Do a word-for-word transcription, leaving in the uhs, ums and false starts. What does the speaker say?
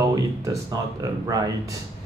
It does not uh, write.